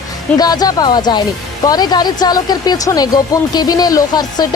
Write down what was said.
গাঁজা পাওয়া যায়নি। পরে গাড়ির চালকের পেছনে গোপন কেবিনে লোহার সেটে।